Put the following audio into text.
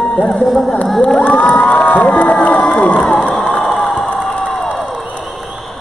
Dan siapakah juaranya?